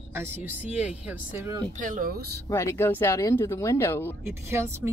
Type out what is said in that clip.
As you see, I have several pillows. Right, it goes out into the window. It helps me.